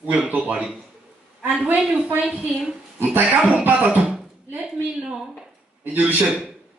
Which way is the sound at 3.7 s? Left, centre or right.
Right.